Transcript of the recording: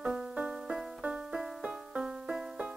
(no speech)